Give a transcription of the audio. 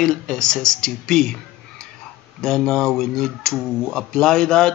SSTP. Then we need to apply that.